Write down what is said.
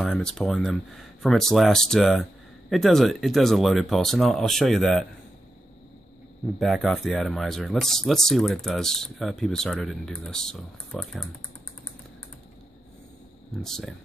Time it's pulling them from its last. It does a loaded pulse, and I'll show you that. Back off the atomizer. Let's see what it does. P. Busardo didn't do this, so fuck him. Let's see.